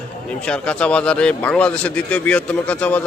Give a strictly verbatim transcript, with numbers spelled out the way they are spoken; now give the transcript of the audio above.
নিমসার কাঁচা বাজারে, বাংলাদেশের দ্বিতীয় বৃহত্তম কাঁচা বাজার।